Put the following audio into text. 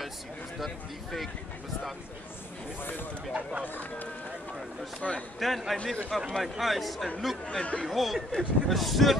Uitziet. Dus die fake bestaat. Is een beetje fout. Verse 5. Then I lift up mine eyes and looked, and behold, a certain